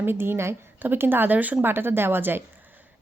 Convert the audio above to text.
আমি দিই নাই, তবে কিন্তু আদা রসুন বাটাটা দেওয়া যায়।